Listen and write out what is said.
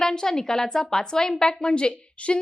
निकालाचा पाचवा इम्पॅक्ट म्हणजे शिंदे.